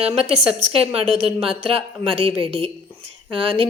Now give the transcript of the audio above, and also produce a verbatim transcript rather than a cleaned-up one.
ಮತ್ತು ಸಬ್ಸ್ಕ್ರೈಬ್ ಮಾಡೋದನ್ನು ಮಾತ್ರ ಮರಿಬೇಡಿ. ನಿಮ್ಮ.